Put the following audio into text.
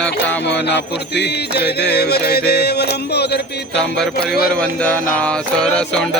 कामना पूर्ती जय देव जय देव. लंबोदर पीतांबर परिवर वंदना सरसोंड.